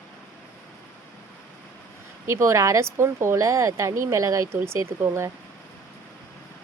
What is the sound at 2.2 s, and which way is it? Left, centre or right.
Speech, right.